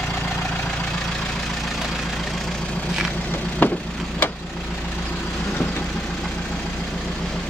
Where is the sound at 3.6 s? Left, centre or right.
Left.